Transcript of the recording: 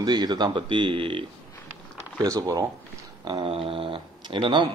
இதை தான் பற்றி பேச போகிறோம். என்னென்னா,